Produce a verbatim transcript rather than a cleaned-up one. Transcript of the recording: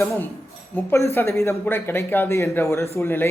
முப்பது சதவீதம் கூட கிடைக்காது என்ற ஒரு சூழ்நிலை.